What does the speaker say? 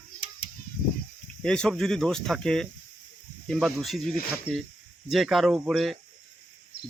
এইসব যদি দোষ থাকে কিংবা দোষী যদি থাকে, যে কারো উপরে।